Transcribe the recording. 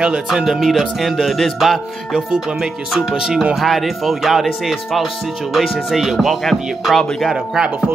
Hella Tinder meetups end of this bar. Your fupa make you super, she won't hide it for y'all. They say it's false situation. Say you walk after you crawl, but you gotta cry before.